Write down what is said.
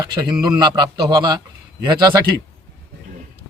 हिंदूंना प्राप्त व्हावा ह्याच्यासाठी.